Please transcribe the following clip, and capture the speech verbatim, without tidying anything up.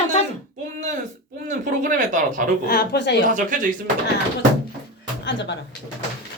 뽑는 뽑는 프로그램에 따라 다르고 아, 보세요. 다 적혀져 있습니다. 아, 보자. 앉아봐라.